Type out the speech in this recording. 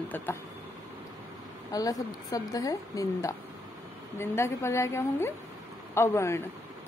अंततः। अगला शब्द है निंदा। निंदा के पर्याय क्या होंगे? अवर्ण।